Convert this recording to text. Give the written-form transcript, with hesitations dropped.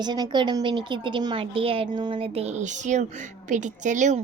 ഒക്കെ ഇടുമ്പോൾ എനിക്ക് ഇത്തിരി മടിയായിരുന്നു, ഇങ്ങനെ ദേഷ്യവും പിടിച്ചലും.